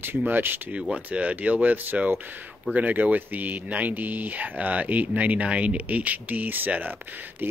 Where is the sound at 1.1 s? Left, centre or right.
Right.